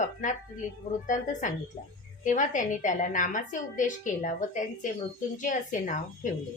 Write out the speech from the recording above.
स्वप्नातील वृत्तांत सांगितला. तेव्हा त्यांनी त्याला नामाचे उपदेश केला व त्यांचे मृत्युंजय असे नाव ठेवले.